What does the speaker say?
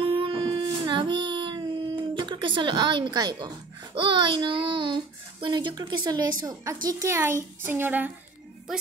A ver, yo creo que solo... Ay, me caigo. Ay, no. Bueno, yo creo que solo eso. ¿Aquí qué hay, señora? Pues